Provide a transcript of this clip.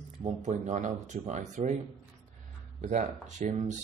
1.90 2.03. With that, shims.